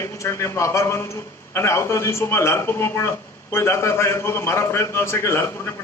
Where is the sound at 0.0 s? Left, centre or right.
Left.